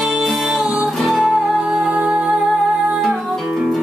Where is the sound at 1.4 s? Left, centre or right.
Centre.